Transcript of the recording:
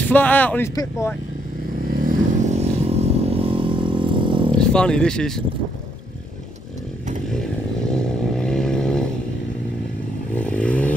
Flat out on his pit bike. It's funny, this is.